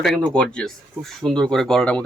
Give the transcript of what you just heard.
এটা কিন্তু গর্জিয়াস, খুব সুন্দর করে গলাটার মধ্যে।